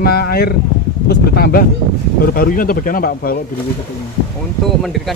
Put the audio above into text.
Air terus bertambah baru-baru ini atau bagaimana Pak, Bapak berdiri ini? Untuk mendirikan.